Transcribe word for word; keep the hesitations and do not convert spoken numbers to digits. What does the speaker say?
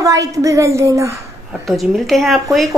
White भी कर देना। और तो जी मिलते हैं आपको एक।